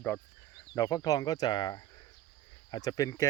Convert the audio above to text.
ดอกฟักทองก็จะ อาจจะเป็นแก